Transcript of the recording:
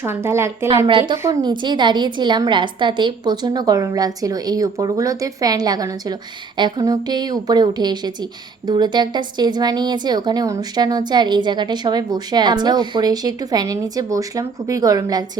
সন্ধ্যা লাগতে আমরা তখন নিচেই দাঁড়িয়েছিলাম রাস্তাতে, প্রচণ্ড গরম লাগছিল। এই উপরগুলোতে ফ্যান লাগানো ছিল। এখন একটু এই উপরে উঠে এসেছি। দূরেতে একটা স্টেজ বানিয়েছে, ওখানে অনুষ্ঠান হচ্ছে, আর এই জায়গাটায় সবাই বসে আছে। আমরা উপরে এসে একটু ফ্যানের নিচে বসলাম, খুবই গরম লাগছে।